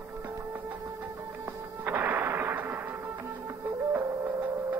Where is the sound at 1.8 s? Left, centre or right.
Right.